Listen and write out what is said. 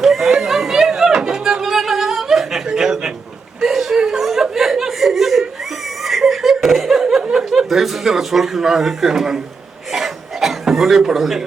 தயவு செஞ்சு நான் சொல்லிட்டு நான் இருக்கேன். நான் கவலையப்படாதீங்க.